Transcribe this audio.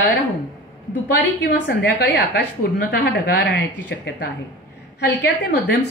राहून दुपारी किंवा संध्याकाळी आकाश पूर्णतः ढगाळ राहण्याची शक्यता आहे. हलक्या ते मध्यम.